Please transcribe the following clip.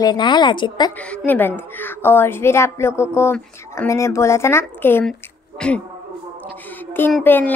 लेना है लाचित पर निबंध। और फिर आप लोगों को मैंने बोला था ना कि 3 पेन।